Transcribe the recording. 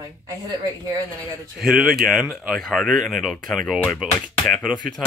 I hit it right here and then I got to change Hit it again, like harder, and it'll kind of go away. But like tap it a few times.